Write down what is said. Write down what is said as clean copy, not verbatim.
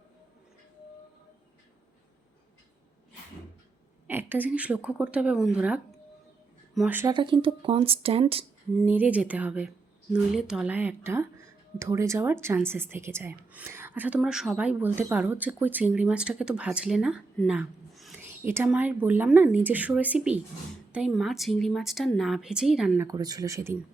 একটা জিনিস লক্ষ্য করতে হবে বন্ধুরা, মশলাটা কিন্তু কনস্ট্যান্ট নেড়ে যেতে হবে, নইলে তলায় একটা ধরে যাওয়ার চান্সেস থেকে যায়। আচ্ছা, তোমরা সবাই বলতে পারো যে কই চিংড়ি মাছটাকে তো ভাজলে না? না, এটা মায়ের বললাম না নিজস্ব রেসিপি, তাই মা চিংড়ি মাছটা না ভেজেই রান্না করেছিল সেদিন।